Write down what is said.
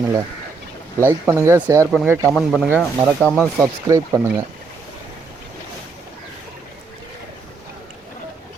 Like பண்ணுங்கள், share பண்ணுங்கள், comment பண்ணுங்கள், மறக்காமல் சப்ஸ்கிரைப் பண்ணுங்கள்.